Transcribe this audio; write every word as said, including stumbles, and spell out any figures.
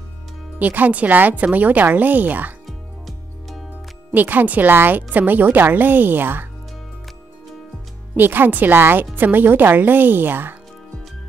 你看起来怎么有点累呀？你看起来怎么有点累呀？你看起来怎么有点累呀？